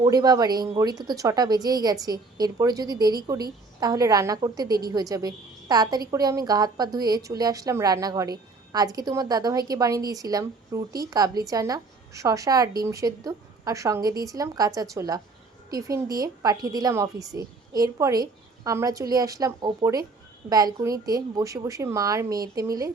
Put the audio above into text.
ওরে বাবারে, ঘড়িতে তো 6টা বেজেই গেছে। এরপরে যদি দেরি করি তাহলে রান্না করতে দেরি হয়ে যাবে। তাড়াতাড়ি করে আমি গা হাত পা ধুয়ে চলে আসলাম রান্নাঘরে। আজকে তোমার দাদাভাইকে বানিয়ে দিয়েছিলাম রুটি, কাবলি চানা, শসা আর ডিম সেদ্ধ, আর সঙ্গে দিয়েছিলাম কাঁচা ছোলা। টিফিন দিয়ে পাঠিয়ে দিলাম অফিসে। এরপরে আমরা চলে আসলাম ওপরে ব্যালকনিতে বসে বসে মা আর মেয়েতে মিলে।